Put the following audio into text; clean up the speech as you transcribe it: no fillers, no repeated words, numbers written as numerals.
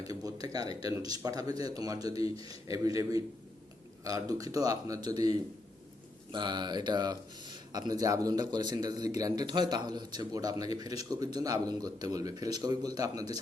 Board থেকে আরেকটা notice পাঠাবে যে তোমার যদি এফিডেভিট, আর দুঃখিত, আপনার যদি এটা আপনি যে আবেদনটা করেছেন এটা যদি গ্রান্টেড হয়, তাহলে হচ্ছে বোর্ড আপনাকে ফ্রেশ কপির জন্য আবেদন করতে বলবে। ফ্রেশ কপি বলতে আপনার যে